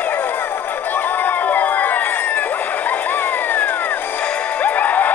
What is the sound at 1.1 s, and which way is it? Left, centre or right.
Crowd, left.